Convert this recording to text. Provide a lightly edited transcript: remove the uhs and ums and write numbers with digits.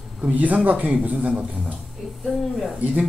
그럼 이 삼각형이 무슨 삼각형이야? 이등변.